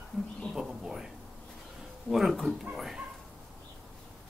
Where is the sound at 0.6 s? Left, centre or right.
Centre.